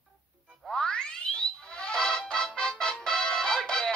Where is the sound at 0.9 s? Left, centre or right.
Left.